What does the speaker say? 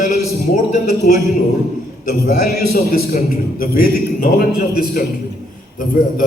Dialogue is more than the Kohinoor, the values of this country, the Vedic knowledge of this country, the